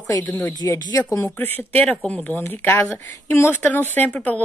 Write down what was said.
Aí do meu dia a dia, como crocheteira, como dona de casa, e mostrando sempre para